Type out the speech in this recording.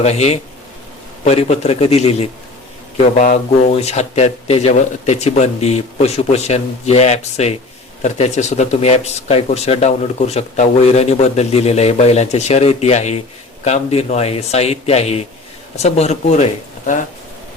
हे परिपत्रकं दिलेली आहेत की बाबा गोवंश हत्या त्याची बंदी, पशुपोषण जे ॲप्स आहे तर त्याचेसुद्धा तुम्ही ॲप्स काय करू शकता, डाउनलोड करू शकता. वैरणीबद्दल दिलेलं आहे, बैलांच्या शर्यती आहे, कामधेनू आहे, साहित्य आहे, असं भरपूर आहे. आता.